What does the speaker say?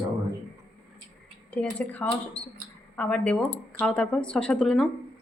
ঠিক আছে, খাও, আবার দেবো, খাও, তারপর শসা তুলে নাও।